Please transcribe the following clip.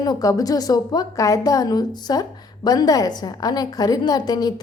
કબજો સોંપવા કાયદા અનુસાર બંધાય છે અને ખરીદનાર તેની.